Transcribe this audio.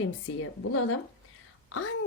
Bulalım.